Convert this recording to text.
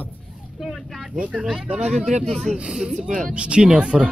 Dar nu avem dreptul să țipăm. Și cine fără?